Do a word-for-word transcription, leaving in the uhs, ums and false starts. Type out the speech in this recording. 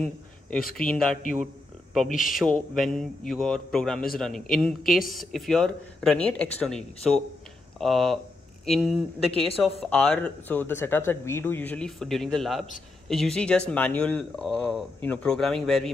A screen that you would probably show when your program is running, in case if you're running it externally. So uh, in the case of our, so the setups that we do usually for during the labs is usually just manual, uh, you know, programming where we